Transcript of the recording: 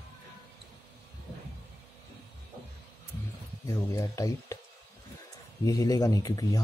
ये हो गया टाइट, ये हिलेगा नहीं क्योंकि यहाँ।